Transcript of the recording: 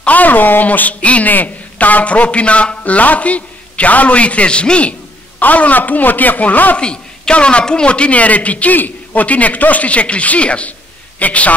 Άλλο όμως είναι τα ανθρώπινα λάθη και άλλο οι θεσμοί. Άλλο να πούμε ότι έχουν λάθη και άλλο να πούμε ότι είναι αιρετικοί, ότι είναι εκτός της Εκκλησίας.